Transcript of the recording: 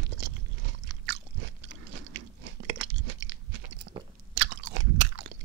(no speech)